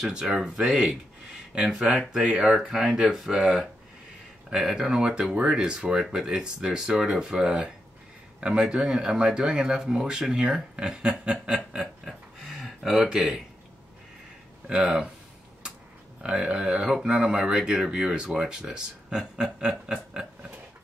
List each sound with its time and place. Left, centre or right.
0.1 s speech: centre
4.5 s speech: centre
14.7 s speech: centre
16.3 s speech: centre